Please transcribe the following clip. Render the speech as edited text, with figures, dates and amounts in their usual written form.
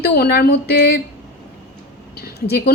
তো ওনার মধ্যে যে কোনো।